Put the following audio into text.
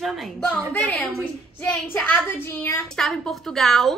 Bom, veremos. Gente, a Dudinha estava em Portugal.